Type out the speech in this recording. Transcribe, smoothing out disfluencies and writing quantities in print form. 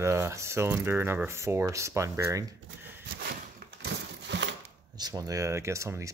Cylinder number 4 spun bearing. I just wanted to get some of these